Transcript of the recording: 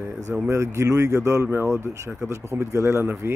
זה אומר גילוי גדול מאוד שהקדוש ברוך הוא מתגלה לנביא.